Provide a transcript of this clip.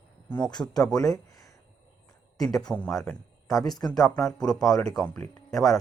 মকসুদটা বলে 3টে ফুঁক মারবেন। তাবিজ কিন্তু আপনার পুরো পাওয়ারটি কমপ্লিট। এবার।